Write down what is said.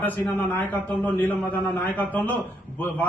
సీనన్న నాయకత్వంలో, నీలం మదన్న నాయకత్వంలో.